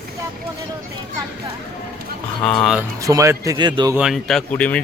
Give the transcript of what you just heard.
হ্যাঁ, সময়ের থেকে 2 ঘন্টা 20 মিনিট।